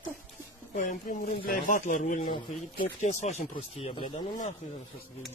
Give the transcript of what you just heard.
Păi, în primul rând, бля, bat la rul, нахуй. Noi putem să facem prostie, бля, dar nu нахуй așa să.